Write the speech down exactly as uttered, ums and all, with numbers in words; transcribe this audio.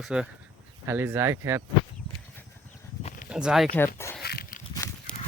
খালি যায় খেত, যায় খেত।